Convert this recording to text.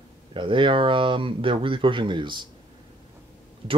Yeah, they're really pushing these. Do